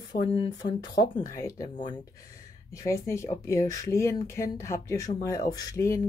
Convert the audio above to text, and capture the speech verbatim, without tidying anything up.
Von, von Trockenheit im Mund. Ich weiß nicht, ob ihr Schlehen kennt. Habt ihr schon mal auf Schlehen